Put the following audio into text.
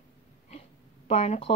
Barnacle.